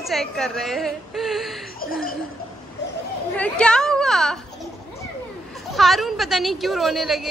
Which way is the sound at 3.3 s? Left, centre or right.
Centre.